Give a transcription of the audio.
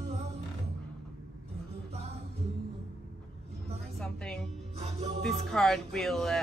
Something this card will